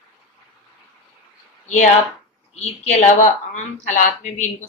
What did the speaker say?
ये आप ईद के अलावा आम हालात में भी इनको।